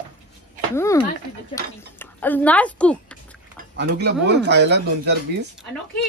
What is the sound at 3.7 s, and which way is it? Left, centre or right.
Speech, right.